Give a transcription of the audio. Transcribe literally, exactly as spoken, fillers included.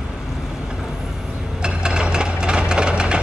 (no speech)